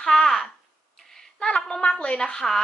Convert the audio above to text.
ค่ะ น่ารักมากๆเลยนะคะ